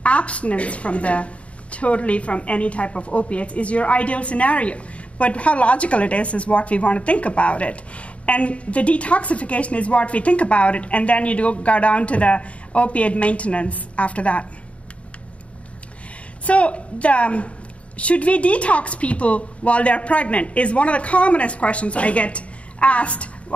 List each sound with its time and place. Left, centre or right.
0.0 s a woman's voice: left
16.4 s a woman's voice: left